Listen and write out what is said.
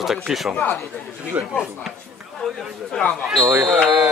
Tak piszą. Oj.